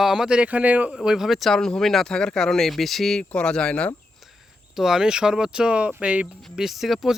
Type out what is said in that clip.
আমাদের এখানে ওইভাবে চারণভূমি না থাকার কারণে বেশি করা যায় না। তো আমি সর্বোচ্চ এই 20 থেকে 25।